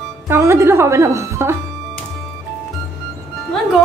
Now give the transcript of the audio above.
কামড় দিলে হবে না বাবা।